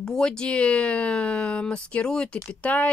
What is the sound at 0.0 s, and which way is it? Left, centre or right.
Speech, centre.